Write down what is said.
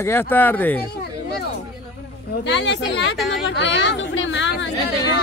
Que ya es tarde. Dale ese lástima porque ella sufre más.